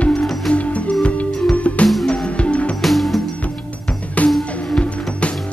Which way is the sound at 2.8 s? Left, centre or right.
Centre.